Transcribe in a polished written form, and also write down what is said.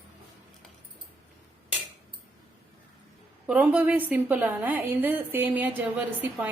ரொம்பவே சிம்பிளான இந்த சேமியா ஜவ்வரிசி.